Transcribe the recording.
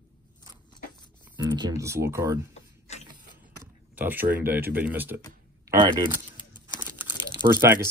And it came with this little card. Topps Trading Day. Too bad you missed it. All right, dude. First pack is